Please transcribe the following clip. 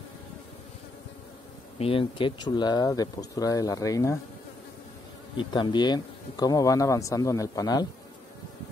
Miren qué chulada de postura de la reina. Y también cómo van avanzando en el panal.